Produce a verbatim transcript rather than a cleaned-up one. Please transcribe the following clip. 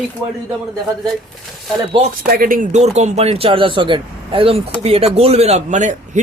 Quality যদি আমরা দেখাতে চাই, তাহলে বক্স প্যাকেটিং ডোর কোম্পানির চার্জার সকেট, একদম খুবই, এটা গলবে না, মানে।